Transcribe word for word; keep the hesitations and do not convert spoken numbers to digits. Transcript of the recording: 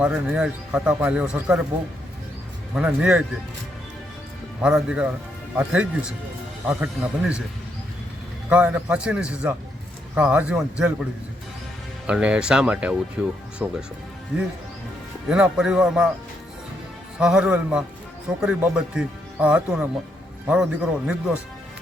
મારે ન્યાય ખાતા પાસે લેવો. સરકારે બહુ મને ન્યાય દે. મારા દીકરા આ થઈ ગયું છે, આ ઘટના બની છે, કાં એને ફાંસીની સજા, કાં આજીવન જેલ પડી છે. અને શા માટે આવું થયું, શું કહેશો? એ એના પરિવારમાં સાહરવેલમાં છોકરી બાબતથી આ હતું ને મ- મારો દીકરો નિર્દોષ.